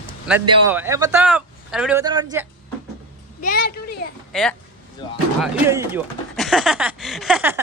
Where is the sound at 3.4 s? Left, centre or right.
Left.